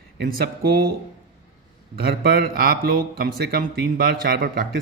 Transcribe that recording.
इन सबको घर पर आप लोग कम से कम 3 बार 4 बार प्रैक्टिस।